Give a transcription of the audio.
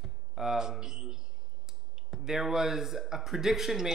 There was a prediction made.